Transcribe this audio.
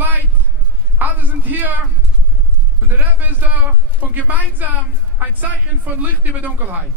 Leute, alle sind hier und der Rebbe ist da und gemeinsam ein Zeichen von Licht über Dunkelheit.